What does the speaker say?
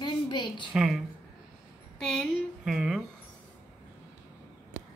Bridge. Pen.